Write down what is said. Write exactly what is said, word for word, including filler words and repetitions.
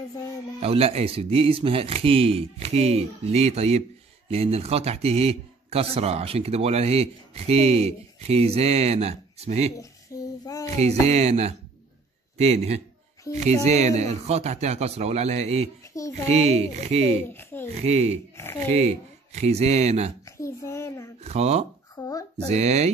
أو لا آسف، دي اسمها خي خي. ليه طيب؟ لأن الخاء تحتها إيه؟ كسرة، عشان كده بقول عليها إيه؟ خي، خزانة. اسمها إيه؟ خزانة. تاني ها، خزانة، الخاء تحتها كسرة، أقول عليها إيه؟ خي خي خي خي، خزانة. خزانة. خاء خاء زاي.